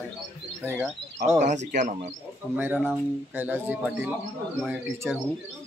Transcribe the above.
रहेगा। आप कहाँ से, क्या नाम है आपका? मेरा नाम कैलाश जी पाटिल, मैं टीचर हूँ।